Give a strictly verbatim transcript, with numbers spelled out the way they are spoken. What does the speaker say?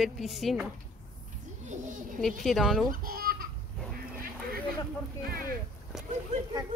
Belle piscine. Les pieds dans l'eau.